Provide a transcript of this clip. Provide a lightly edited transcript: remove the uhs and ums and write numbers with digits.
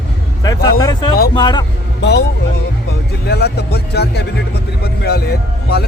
साहेब, सातारा साहेब, माढा. भाऊ, जिल्ह्याला तब्बल 4 कॅबिनेट मंत्रीपद मिळाले आहेत. पालक.